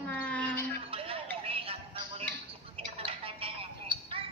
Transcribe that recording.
Mama.